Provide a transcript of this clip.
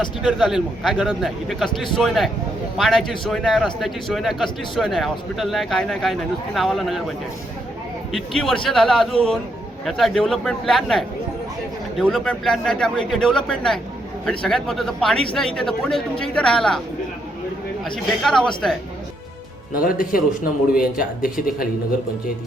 नसली तरी चालेल, मग काय गरज नाही. इथे कसलीच सोय नाही, पाण्याची सोय नाही, रस्त्याची सोय नाही, कसलीच सोय नाही, हॉस्पिटल नाही, काय नाही, काय नाही, नुसती नावाला नगरपंचायत. इतकी वर्ष झालं अजून याचा डेव्हलपमेंट प्लॅन नाही, डेव्हलपमेंट प्लॅन नाही, त्यामुळे इथे डेव्हलपमेंट नाही. आणि सगळ्यात महत्त्वाचं पाणीच नाही इथे, तर कोण येईल तुमच्या इथे राहायला? अशी बेकार अवस्था आहे. नगराध्यक्ष रोशना मोडवे यांच्या अध्यक्षतेखाली नगरपंचायती.